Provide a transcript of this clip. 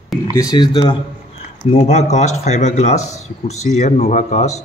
This is the Novacast fiberglass. You could see here Novacast.